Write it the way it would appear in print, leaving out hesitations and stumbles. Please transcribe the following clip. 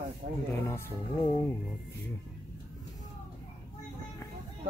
Ntawd no xub los tid.